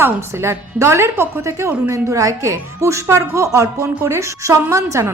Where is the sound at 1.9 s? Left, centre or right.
Right.